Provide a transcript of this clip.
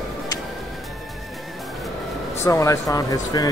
So what I found has finished.